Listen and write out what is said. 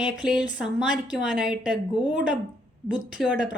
മേഖലയിൽ സമ്മാനിക്കുവാനായിട്ട് ഗൂഢബുദ്ധിയോടെ.